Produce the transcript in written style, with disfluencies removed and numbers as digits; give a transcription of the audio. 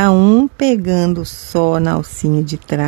1, pegando só na alcinha de trás.